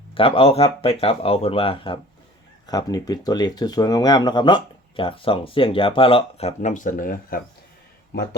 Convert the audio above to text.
กลับเอาครับไปกลับเอาเพิ่นว่าครับ ครับนี่เป็นตัวเลขสวยๆงามๆเนาะครับเนาะจากส่องเสี่ยงยาพาเลาะครับนำเสนอครับ มา